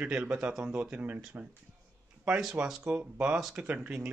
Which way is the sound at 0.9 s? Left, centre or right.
Right.